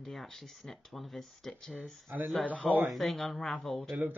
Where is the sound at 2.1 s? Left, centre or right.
Right.